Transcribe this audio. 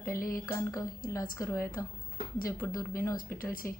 पहले एक कान का इलाज करवाया था जयपुर दूरबीन हॉस्पिटल से।